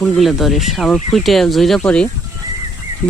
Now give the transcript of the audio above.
ফুলগুলো ধরে, আবার ফুটে ঝইরা পড়ে।